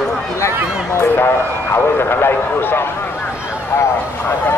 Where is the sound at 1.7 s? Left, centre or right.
Left.